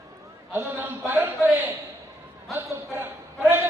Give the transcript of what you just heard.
ಅದು ನಮ್ಮ ಪರಂಪರೆ ಮತ್ತು ಪ್ರಗತಿ.